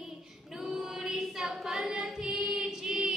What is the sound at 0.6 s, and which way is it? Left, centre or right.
Female singing, centre.